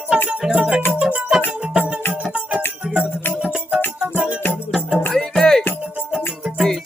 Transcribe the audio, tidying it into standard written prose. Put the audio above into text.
আইরে।